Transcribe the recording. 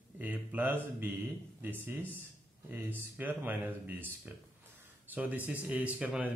A plus b, this is a square minus b square. So this is a square minus.